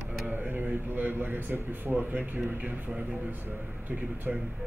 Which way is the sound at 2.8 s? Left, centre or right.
Right.